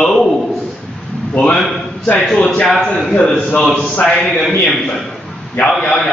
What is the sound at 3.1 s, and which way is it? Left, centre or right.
A man's voice, centre.